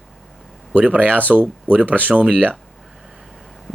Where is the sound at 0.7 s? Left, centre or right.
Right.